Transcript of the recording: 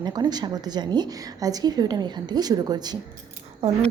অনেক অনেক স্বাগত জানিয়ে আজকে ভিডিওটা আমি এখান থেকে শুরু করছি। অন্য।